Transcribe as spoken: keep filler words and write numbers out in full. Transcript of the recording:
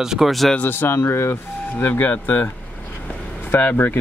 Of course, it has the sunroof. They've got the fabric.